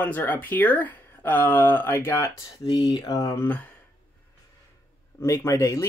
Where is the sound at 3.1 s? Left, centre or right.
Left.